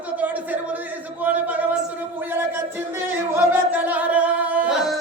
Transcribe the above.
తోటి సెరువులు తీసుకొని భగవంతుని పూజలకొచ్చింది. ఓ పెద్దలారా.